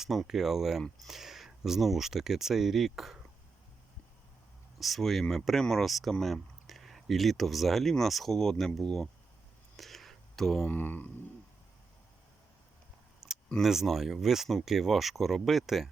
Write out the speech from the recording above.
Висновки, але знову ж таки цей рік своїми приморозками, і літо взагалі в нас холодне було, то не знаю, висновки важко робити.